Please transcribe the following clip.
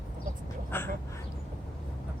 똑같은데요?